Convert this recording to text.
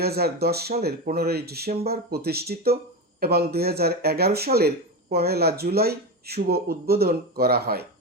2010 সালের 15ই ডিসেম্বর প্রতিষ্ঠিত এবং 2011 সালের 1 জুলাই শুভ উদ্বোধন করা হয়।